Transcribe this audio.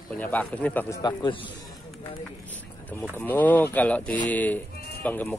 Punya Pak Agus ini bagus-bagus. Gemuk-gemuk kalau di penggemuk.